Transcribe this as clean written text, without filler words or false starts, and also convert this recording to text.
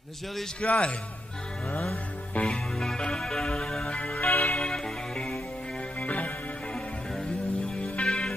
Ne želiš kraj? A?